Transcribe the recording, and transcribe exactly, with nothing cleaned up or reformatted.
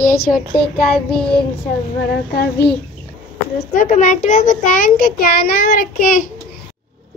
ये छोटे का भी, इन सब बड़ों का भी। दोस्तों कमेंट में बताएं इनका क्या नाम रखें।